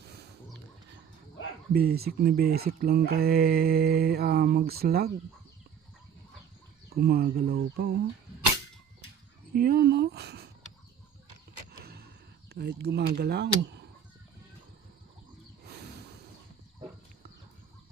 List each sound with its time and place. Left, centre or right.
1.7 s speech: right
6.9 s speech: right
9.5 s speech: right
11.8 s a sound: right
12.5 s speech: right
15.6 s a sound: right